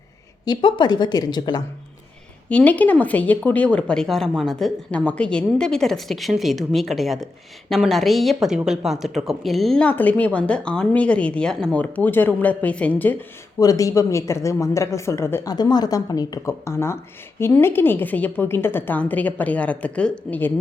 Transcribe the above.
இப்போ பதிவை தெரிஞ்சுக்கலாம். இன்றைக்கி நம்ம செய்யக்கூடிய ஒரு பரிகாரமானது நமக்கு எந்தவித ரெஸ்ட்ரிக்ஷன்ஸ் எதுவுமே கிடையாது. நம்ம நிறைய பதிவுகள் பார்த்துட்ருக்கோம். எல்லாத்துலேயுமே வந்து ஆன்மீக ரீதியாக நம்ம ஒரு பூஜை ரூமில் போய் செஞ்சு ஒரு தீபம் ஏற்றுறது, மந்திரங்கள் சொல்கிறது, அது மாதிரி தான் பண்ணிகிட்ருக்கோம். ஆனால் இன்றைக்கி நீங்கள் செய்ய போகின்ற அந்த தாந்திரிக பரிகாரத்துக்கு.